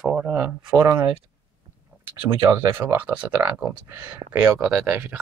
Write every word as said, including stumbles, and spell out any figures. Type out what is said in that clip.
Voor, uh, voorrang heeft. Dus dan moet je altijd even wachten als het eraan komt. Kun je ook altijd even de